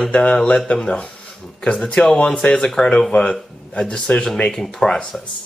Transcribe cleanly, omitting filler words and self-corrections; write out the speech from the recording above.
And let them know. Because the TL1 is a card of a decision-making process.